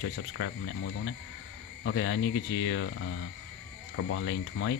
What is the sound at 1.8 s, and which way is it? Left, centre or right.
Speech, left.